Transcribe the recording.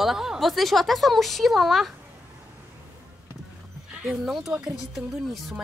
Você deixou até sua mochila lá. Eu não tô acreditando nisso, mas...